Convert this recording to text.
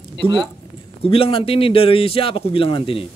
Ku bilang nanti ini dari siapa ku bilang nanti nih?